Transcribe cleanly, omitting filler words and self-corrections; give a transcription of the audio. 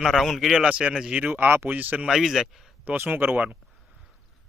Round કરેલા છે અને જીરું આ પોઝિશનમાં આવી જાય તો શું કરવાનું?